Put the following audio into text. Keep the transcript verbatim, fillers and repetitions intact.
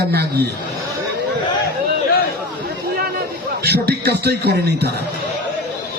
না গিয়ে সঠিক কাজটাই করেনি তারা।